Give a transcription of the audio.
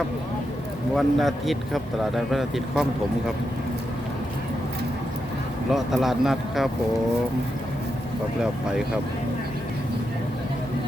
วันอาทิตย์ครับตลาดนัดวันอาทิตย์คลองถมครับ เลาะตลาดนัดครับผม ครับแล้วไปครับ